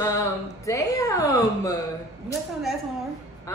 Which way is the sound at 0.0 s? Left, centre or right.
Centre.